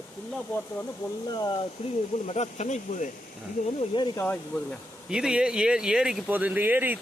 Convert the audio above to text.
ஃபுல்லாக போகிறது வந்து ஃபுல்லாக குடிநீர் போகுது, மெட்ராஸ் சென்னைக்கு போகுது. இது வந்து ஒரு ஏரி காவாய்க்கு போகுதுங்க. இது ஏரிக்கு போகுது. இந்த ஏரி.